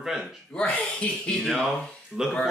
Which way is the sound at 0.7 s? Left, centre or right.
Centre.